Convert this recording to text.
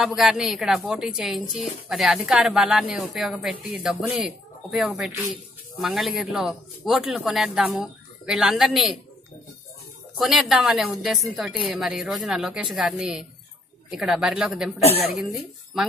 బాబు గారిని ఇక్కడ పోటీ చేయించి మరి అధికార బలాన్ని ఉపయోగపెట్టి, డబ్బుని ఉపయోగపెట్టి మంగళగిరిలో ఓట్లను కొనేద్దాము, వీళ్ళందరినీ కొనేద్దామనే ఉద్దేశంతో మరి ఈ రోజున లోకేష్ గారిని ఇక్కడ బరిలోకి దింపడం జరిగింది.